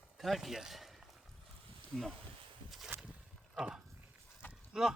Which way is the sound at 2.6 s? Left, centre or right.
Centre.